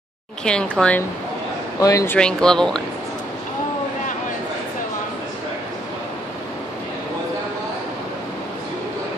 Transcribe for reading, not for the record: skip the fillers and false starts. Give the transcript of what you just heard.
Can climb. Orange rank level 1. Oh, that one. It's been so long.